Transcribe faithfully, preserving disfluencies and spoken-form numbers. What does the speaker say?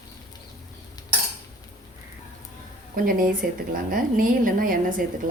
கொஞ்சம் நெய் சேர்த்துக்கலாங்க. நெய் இல்லைன்னா எண்ணெய் சேர்த்துக்கலாம்.